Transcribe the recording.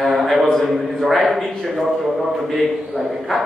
I was in the right picture not to make like a cut.